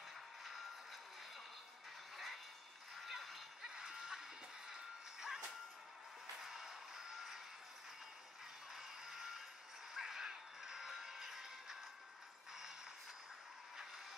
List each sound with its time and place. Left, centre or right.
0.4 s music: centre
2.1 s a sound: centre
3.6 s music: centre
6.4 s music: centre
8.7 s a sound: centre
9.9 s music: centre